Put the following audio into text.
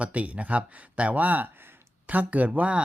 ตินะครับ แต่ว่า ถ้าเกิดว่า